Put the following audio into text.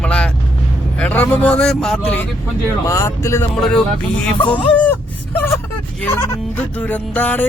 നമ്മളെ എടറമ്മ പോന്നെ മാത്തില് നമ്മളൊരു ബീഫും എന്ത് ദുരന്താണ്.